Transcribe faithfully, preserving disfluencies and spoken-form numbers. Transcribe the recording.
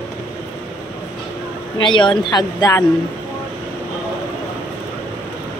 Ngayon, hagdan.